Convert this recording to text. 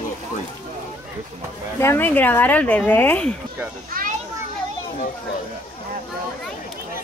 Déjame grabar al bebé.